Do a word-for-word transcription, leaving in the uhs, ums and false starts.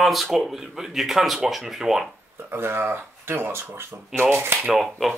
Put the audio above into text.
Can't squash. You can squash them if you want. Uh, I don't want to squash them. No, no, no.